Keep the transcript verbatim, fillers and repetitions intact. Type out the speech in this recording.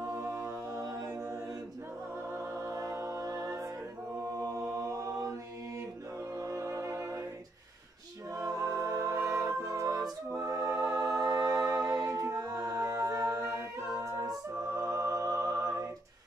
Silent night, holy night, shepherds quake at the sight.